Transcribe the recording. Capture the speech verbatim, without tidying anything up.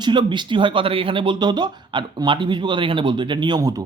ছিল বৃষ্টি হয় কথাটাকে এখানে বলতে হতো, আর মাটি ভিজবে কথাটা এখানে বলতো, এটা নিয়ম হতো।